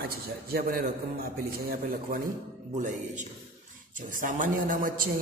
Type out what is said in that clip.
5,000, જે આપણને રકમ આપેલી છે. અહીંયા આપણે લખવાની ભૂલાઈ ગઈ છે. ચલો, સામાન્ય અનામત છે.